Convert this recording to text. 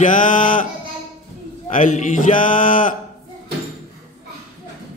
الإجاء.